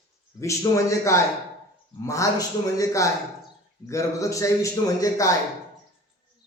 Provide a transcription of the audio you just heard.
विष्णू म्हणजे काय, महाविष्णू म्हणजे काय, गर्भोदकशायी विष्णू म्हणजे काय?